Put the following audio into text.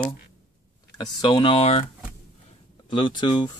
A sonar, Bluetooth.